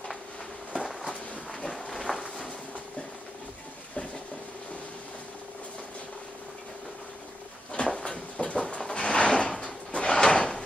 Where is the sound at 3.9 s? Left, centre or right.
Left.